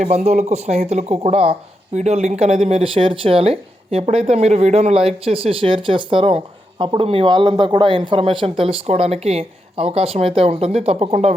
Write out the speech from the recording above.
మీ బంధువులకు, స్నేహితులకు కూడా వీడియో లింక్ అనేది మీరు షేర్ చేయాలి. ఎప్పుడైతే మీరు వీడియోను లైక్ చేసి షేర్ చేస్తారో అప్పుడు మీ వాళ్ళంతా కూడా ఇన్ఫర్మేషన్ తెలుసుకోవడానికి అవకాశం అయితే ఉంటుంది. తప్పకుండా.